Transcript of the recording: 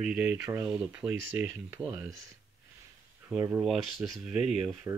30-day trial to PlayStation Plus. Whoever watched this video first.